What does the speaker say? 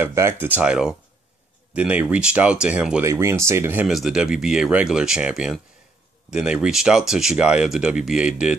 Back the title. Then they reached out to him. Well, they reinstated him as the WBA regular champion. Then they reached out to Chagaev, the WBA did,